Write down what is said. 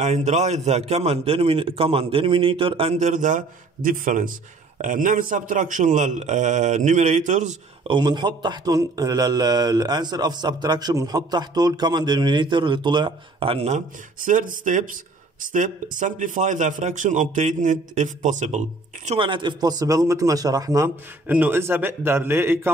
And write the common denominator under the difference. بنعمل subtraction لل numerators وبنحط تحتهم لل answer of subtraction، بنحط تحته ال common denominator اللي طلع عنا. Third step, simplify the fraction obtained if possible. شو معنات if possible؟ مثل ما شرحنا انه إذا بقدر لاقي.